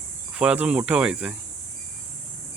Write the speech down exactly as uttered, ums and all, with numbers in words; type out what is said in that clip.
फळ अजून मोठं व्हायचं आहे.